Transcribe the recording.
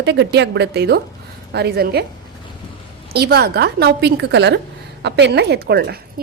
ಗಟ್ಟಿಯಾಗ್ಬಿಡುತ್ತೆ ಇದು, ಆ ರೀಸನ್ಗೆ. ಇವಾಗ ನಾವು ಪಿಂಕ್ ಕಲರ್ ಆ ಪೆನ್ನ ಎತ್ಕೊಳ್ಳೋಣ.